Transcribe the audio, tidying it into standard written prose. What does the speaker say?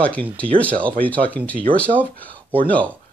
Talking to yourself, are you talking to yourself or no?